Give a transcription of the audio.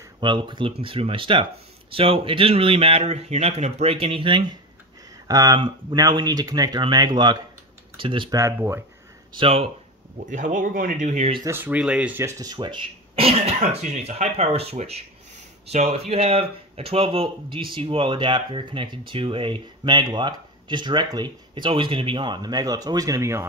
While looking through my stuff. So it doesn't really matter. You're not going to break anything. Now we need to connect our Maglock to this bad boy. So what we're going to do here is this relay is just a switch. Excuse me, it's a high power switch. So if you have a 12 volt DC wall adapter connected to a Maglock just directly, it's always going to be on. The Maglock's always going to be on.